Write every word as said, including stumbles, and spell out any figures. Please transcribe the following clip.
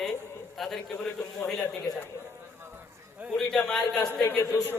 তাদেরকে বলে একটু মহিলার দিকে যান। কুড়িটা মায়ের কাছ থেকে দুশো।